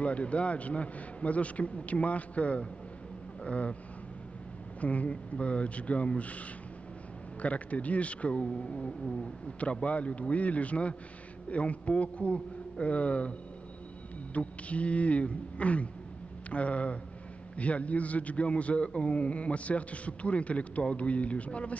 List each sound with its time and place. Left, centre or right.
0.0 s a man's voice: left
4.7 s a man's voice: left
7.4 s a man's voice: left
14.3 s a man's voice: left